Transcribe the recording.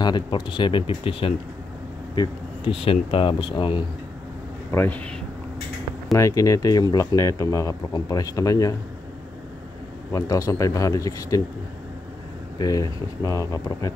147.50 centavos ang price. Nike nito yung black na ito mga kaprok. Ang price naman niya 1,516 pesos mga kaprok.